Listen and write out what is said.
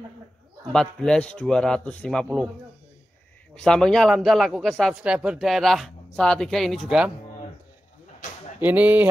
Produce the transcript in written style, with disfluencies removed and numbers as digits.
14.250. Sampingnya alhamdulillah laku ke subscriber daerah Salatiga ini juga. Ini.